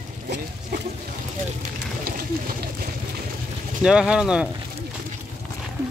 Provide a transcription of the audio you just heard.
Ya bajaron a...